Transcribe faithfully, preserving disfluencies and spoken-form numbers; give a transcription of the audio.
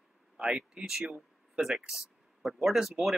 I teach you physics. But what is more